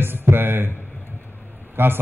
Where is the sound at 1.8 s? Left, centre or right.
Right.